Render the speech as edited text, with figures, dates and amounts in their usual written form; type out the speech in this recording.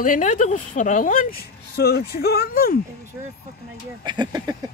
The noodles for our lunch, so she got them. It was your fucking idea.